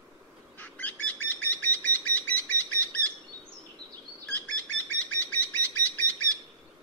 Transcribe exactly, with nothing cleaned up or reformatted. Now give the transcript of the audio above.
(no speech)